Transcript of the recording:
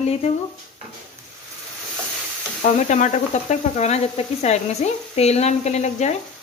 लिए थे वो। और हमें टमाटर को तब तक पकाना है जब तक कि साइड में से तेल ना निकलने लग जाए।